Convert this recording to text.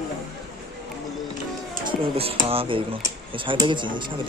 এটা শাঁখ এইগুলো, এই শাঁখ দেখেছি, এই শাঁখ।